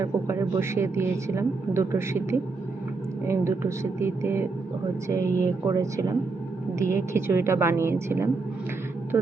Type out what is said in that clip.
কুকারে বসিয়ে দিয়েছিলাম দুটো সিটি, দুটো সিটিতে হচ্ছে ইয়ে করেছিলাম, দিয়ে খিচুড়িটা বানিয়েছিলাম। তো।